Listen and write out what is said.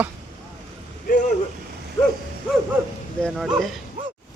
ಇದೆ ನೋಡಿ.